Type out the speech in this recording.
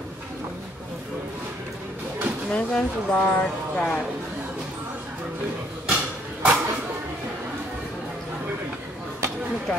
Minsan si Dark.